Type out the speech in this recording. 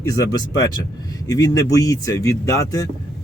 І забезпечить. І він не боїться віддати.